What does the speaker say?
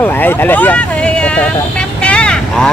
Mẹ vậy đi. Thì 100k. À.